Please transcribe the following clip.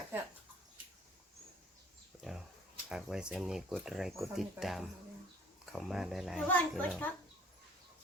เอาฝากไว้ส่ำนี้กดไลค์กดติดตาม เข้ามาหลายๆพี่น้อง